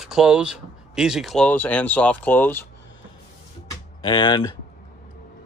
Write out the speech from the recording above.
Close, easy close and soft close. And